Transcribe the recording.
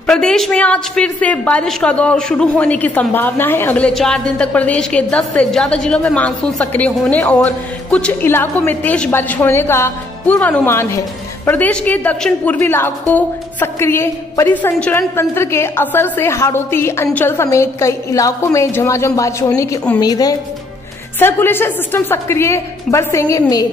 प्रदेश में आज फिर से बारिश का दौर शुरू होने की संभावना है। अगले 4 दिन तक प्रदेश के 10 से ज्यादा जिलों में मानसून सक्रिय होने और कुछ इलाकों में तेज बारिश होने का पूर्वानुमान है। प्रदेश के दक्षिण पूर्वी इलाकों सक्रिय परिसंचरण तंत्र के असर से हाड़ौती अंचल समेत कई इलाकों में झमाझम बारिश होने की उम्मीद है। सर्कुलेशन सिस्टम सक्रिय, बरसेंगे मेघ।